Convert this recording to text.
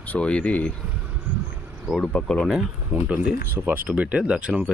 So ఇది road పక్కలోనే ఉంటుంది. So first బిట్టే దక్షిణం.